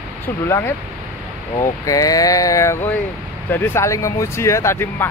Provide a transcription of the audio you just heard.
Sundulangit. Oke, kuwi jadi saling memuji ya tadi.